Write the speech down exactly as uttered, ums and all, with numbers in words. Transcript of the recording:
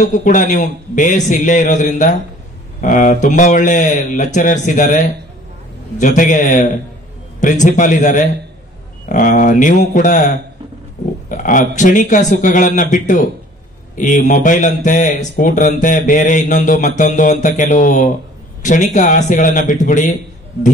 ಕೂಡ ನೀವು ಬೇಸ್ ಇಲ್ಲೇ ಇರೋದ್ರಿಂದ ಆ, ತುಂಬಾ ಒಳ್ಳೆ ಲೆಕ್ಚರರ್ಸ್ ಇದ್ದಾರೆ, ಜೊತೆಗೆ ಪ್ರಿನ್ಸಿಪಾಲ್ ಇದ್ದಾರೆ. ಆ, ನೀವು ಕೂಡ ಆ ಕ್ಷಣಿಕ ಸುಖಗಳನ್ನ ಬಿಟ್ಟು ಈ ಮೊಬೈಲ್ ಅಂತೆ, ಸ್ಕೂಟರ್ ಅಂತೆ, ಬೇರೆ ಇನ್ನೊಂದು ಮತ್ತೊಂದು ಅಂತ ಕೆಲವು ಕ್ಷಣಿಕ ಆಸೆಗಳನ್ನ ಬಿಟ್ಬಿಡಿ.